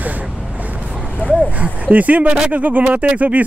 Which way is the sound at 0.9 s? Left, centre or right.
Right.